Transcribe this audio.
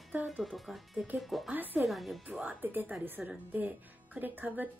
た後とかって結構汗がね、ブワーって出たりするんで、これかぶっ